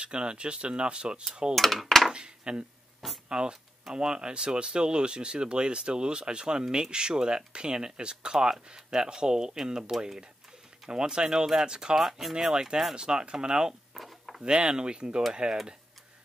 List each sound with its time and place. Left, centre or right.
0.0 s speech: right
1.5 s speech: centre
2.1 s a sound: right
3.3 s speech: right
10.9 s speech: right
12.0 s speech: centre
13.9 s a sound: centre
14.4 s speech: right